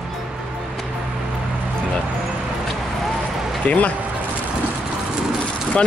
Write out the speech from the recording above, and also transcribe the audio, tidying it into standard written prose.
Kijk maar.